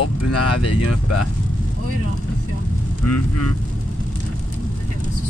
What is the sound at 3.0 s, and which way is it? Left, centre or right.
Speech, left.